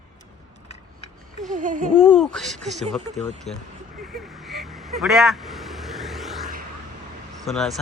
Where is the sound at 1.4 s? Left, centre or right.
Right.